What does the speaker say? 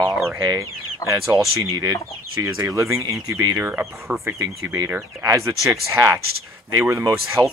Or hay, and that's all she needed. She is a living incubator, a perfect incubator. As the chicks hatched, they were the most healthy.